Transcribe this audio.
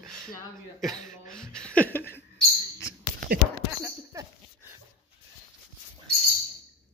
Slam your eyeball.